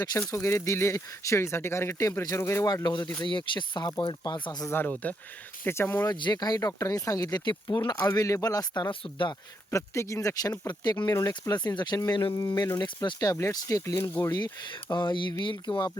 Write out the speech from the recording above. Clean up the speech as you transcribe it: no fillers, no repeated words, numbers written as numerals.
Injections वगैरे दिले शेळीसाठी, कारण की टेम्परेचर वगैरे वाढलं होतं तिचं, 106.5 असं झालं होतं. त्याच्यामुळं जे काही डॉक्टरांनी सांगितले ते पूर्ण अवेलेबल असतानासुद्धा प्रत्येक इंजेक्शन, प्रत्येक Melonex plus injection, Melonex plus tablet, स्टेकलिन गोळी, इविल किंवा आपलं.